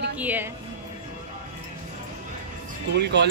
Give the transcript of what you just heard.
की है। School college.